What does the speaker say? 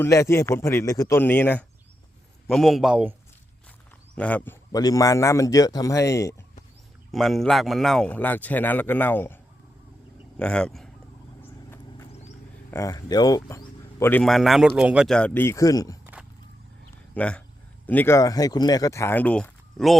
รุ่นแรกที่ให้ผลผลิตเลยคือต้นนี้นะ มะม่วงเบา นะครับ ปริมาณน้ำมันเยอะทำให้ มันรากมันเน่ารากแช่น้ำแล้วก็เน่า นะครับ เดี๋ยว ปริมาณน้ำลดลงก็จะดีขึ้น นะทีนี้ก็ให้คุณแม่เขาถางดูโล่ง